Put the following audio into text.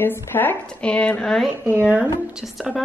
Is packed and I am just about